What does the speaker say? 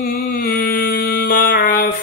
ثم.